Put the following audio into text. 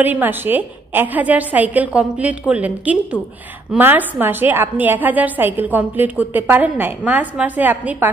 মাসে 1000 cycle complete করলেন, কিন্তু মার্চ মাসে আপনি 1000 সাইকেল কমপ্লিট করতে পারেন নাই। মার্চ মাসে আপনি